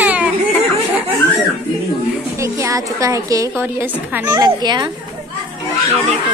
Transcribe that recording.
देखिए आ चुका है केक और यश खाने लग गया। ये देखो।